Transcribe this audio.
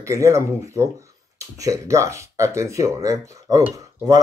Perché nel Lambrusco c'è il gas, attenzione. Allora, va.